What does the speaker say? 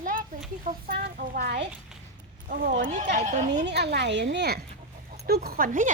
แรกเลยที่เขาสร้างเอาไว้ โอ้โห นี่ไก่ตัวนี้นี่อะไรอะเนี่ย ดูขนให้